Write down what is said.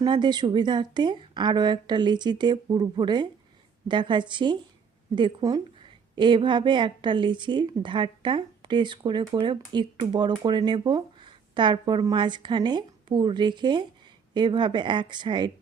আপনাদের সুবিধার্থে আরও একটা লিচিতে পুর ভরে দেখাচ্ছি। দেখুন, এভাবে একটা লিচির ধারটা প্রেস করে করে একটু বড় করে নেব। তারপর মাঝখানে পুর রেখে এভাবে এক সাইড।